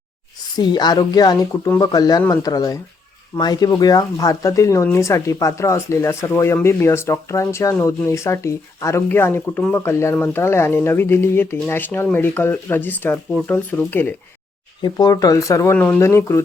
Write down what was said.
C, आरोग्य आणि कुटुंब कल्याण मंत्रालय. माहिती बघूया. भारतातील नोंदणीसाठी पात्र असलेल्या सर्व MBBS डॉक्टरांच्या नोंदणीसाठी आरोग्य आणि कुटुंब कल्याण मंत्रालयाने नवी दिल्ली येथे national medical register portal सुरू केले. हे पोर्टल सर्व नोंदणीकृत.